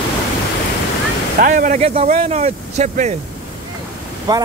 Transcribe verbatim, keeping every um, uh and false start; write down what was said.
¿Sabe para qué está bueno, Chepe? Para